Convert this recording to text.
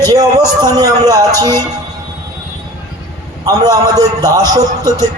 যে অবস্থানে আমরা আছি, আমরা আমাদের দাসত্ব থেকে।